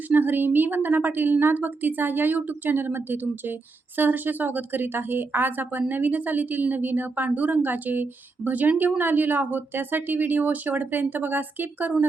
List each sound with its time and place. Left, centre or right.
0.1 s a woman's voice: right